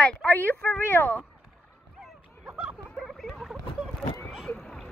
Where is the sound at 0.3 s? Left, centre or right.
Left.